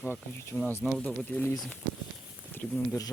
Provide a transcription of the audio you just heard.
Квакають, вона знов до води лізе. Потрібно держати.